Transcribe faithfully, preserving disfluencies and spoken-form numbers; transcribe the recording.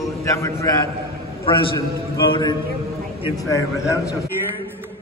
Democrat present voted in favor. That's a